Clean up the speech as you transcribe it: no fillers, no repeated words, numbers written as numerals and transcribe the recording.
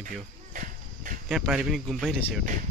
View. त्यहाँ पारि पनि गुम्बै रहेछ एउटा।